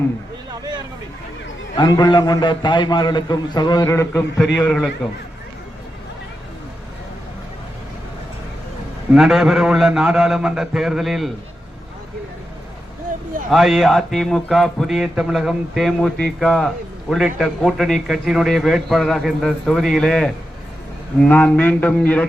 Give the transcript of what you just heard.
அன்புள்ளம் கொண்ட தாய்மார்களுக்கும் சகோதரர்களுக்கும் பெரியவர்களுக்கும் நடைபெறவுள்ள நாடாளுமன்ற தேர்தலில் அஇஅதிமுக, புதிய தமிழகம், தேமுதிக உள்ளிட்ட கூட்டணி கட்சியினுடைய வேட்பாளராக இந்த தொகுதியிலே நான் மீண்டும்.